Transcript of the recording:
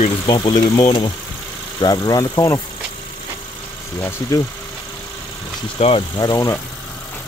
This bump a little bit more, and I'm gonna drive it around the corner. See how she do. She starting right on up.